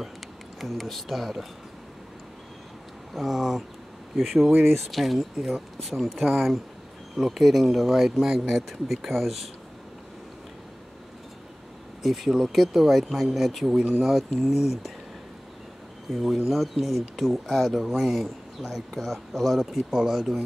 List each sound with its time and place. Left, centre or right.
0.6 s speech: centre
3.1 s speech: centre
12.0 s speech: centre
16.1 s speech: centre